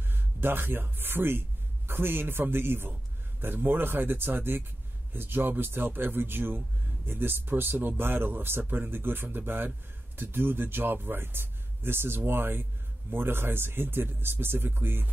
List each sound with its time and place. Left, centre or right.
0.1 s speech: right